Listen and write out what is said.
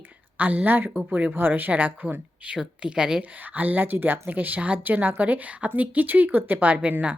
আল্লাহর উপরে ভরসা রাখুন। সত্যিকারের আল্লাহ যদি আপনাকে সাহায্য না করে, আপনি কিছুই করতে পারবেন না।